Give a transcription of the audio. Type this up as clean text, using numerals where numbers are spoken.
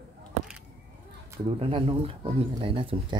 ไปดูด้านโน้นครับว่ามีอะไรน่าสนใจ